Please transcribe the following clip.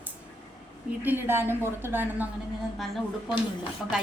വീട്ടിലിടാനും പുറത്തിടാനൊന്നും അങ്ങനെ ഇങ്ങനെ നല്ല ഉടുപ്പൊന്നുമില്ല. അപ്പം.